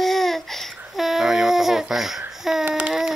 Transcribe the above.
Oh, you want the whole thing.